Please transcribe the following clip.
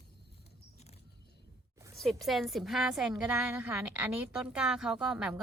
10 เซน15 เซนก็ได้นะคะอันนี้ต้นกล้าเขาก็แหม่ม